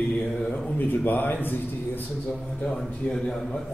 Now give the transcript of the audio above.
Die unmittelbar einsichtig ist und so weiter. Und hier der